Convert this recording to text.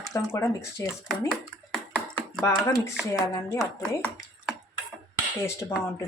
మొత్తం కూడా మిక్స్ చేసుకొని బాగా మిక్స్ చేయాలండి, అప్పుడే టేస్ట్ బాగుంటుంది.